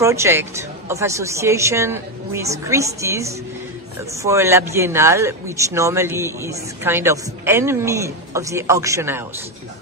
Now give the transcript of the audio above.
Project of association with Christie's for La Biennale, which normally is kind of enemy of the auction house.